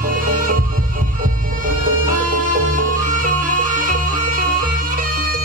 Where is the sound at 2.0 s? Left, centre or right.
Right.